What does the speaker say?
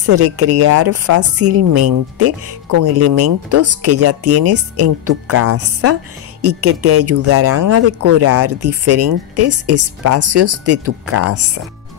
Recrear fácilmente con elementos que ya tienes en tu casa y que te ayudarán a decorar diferentes espacios de tu casa.